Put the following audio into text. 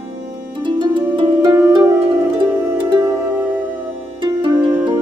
(no speech)